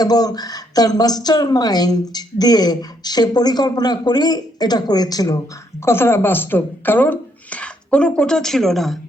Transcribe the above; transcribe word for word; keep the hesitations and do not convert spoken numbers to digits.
এবং তার master mind দিয়ে সে পরিকল্পনা করেই এটা করেছিল। কথাটা বাস্তব, কারণ কোনো কোটা ছিল না।